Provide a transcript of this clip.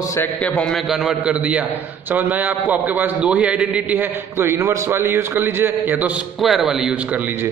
सेक के फॉर्म में कन्वर्ट कर दिया। समझ में आया आपको? आपके पास दो ही आइडेंटिटी है, तो इनवर्स वाली यूज कर लीजिए या तो स्क्वायर वाली यूज कर लीजिए।